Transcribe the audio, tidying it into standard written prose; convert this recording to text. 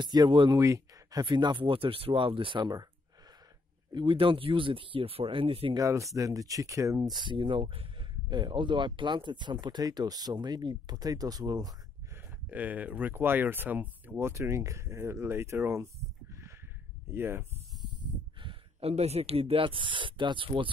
Year when we have enough water throughout the summer. We don't use it here for anything else than the chickens. Although I planted some potatoes, so maybe potatoes will require some watering later on. Yeah. And basically that's what's